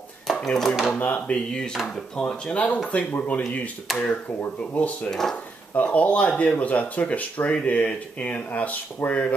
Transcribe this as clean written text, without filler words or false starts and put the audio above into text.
And we will not be using the punch. And I don't think we're going to use the paracord, but we'll see. All I did was I took a straight edge and I squared